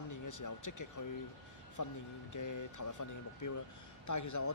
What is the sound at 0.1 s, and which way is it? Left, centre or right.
Speech, left.